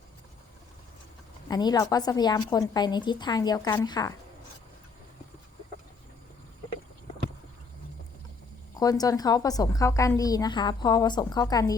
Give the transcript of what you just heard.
อันนี้เราก็จะพยายามคนไปในทิศทางเดียวกันค่ะ คนจนเขาผสมเข้ากันดีนะคะ พอผสมเข้ากันดี